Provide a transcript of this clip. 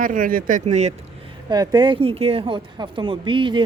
Раритетної техніки, от автомобілі.